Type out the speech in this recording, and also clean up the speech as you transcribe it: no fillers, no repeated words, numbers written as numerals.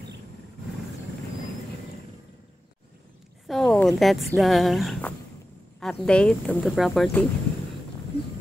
So that's the update of the property.